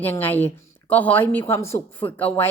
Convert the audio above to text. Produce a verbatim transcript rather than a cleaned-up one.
ยังไง ก็ขอให้มีความสุขฝึกเอาไว้